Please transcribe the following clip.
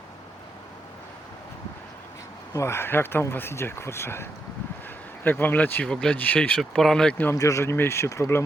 Jak tam u was idzie, kurczę? Jak wam leci w ogóle dzisiejszy poranek? Nie mam nadzieję, że nie mieliście problemu.